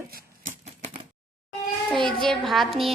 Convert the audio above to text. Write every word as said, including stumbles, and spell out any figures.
তো এই যে ভাত নিয়ে।